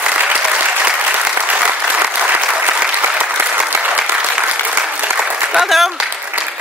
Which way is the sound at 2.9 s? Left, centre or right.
Right.